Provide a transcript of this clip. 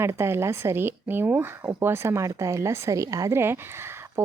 ಮಾಡ್ತಾ ಇಲ್ಲ ಸರಿ, ನೀವು ಉಪವಾಸ ಮಾಡ್ತಾ ಇಲ್ಲ ಸರಿ, ಆದರೆ.